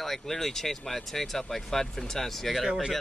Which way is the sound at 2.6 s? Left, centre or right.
Centre.